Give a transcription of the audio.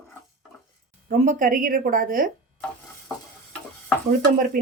ரொம்ப கருகிடக்கூடாது. உளுத்தம்பருப்பு.